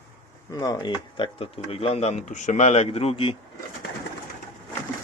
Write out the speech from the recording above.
No i tak to tu wygląda. No tu szymelek drugi.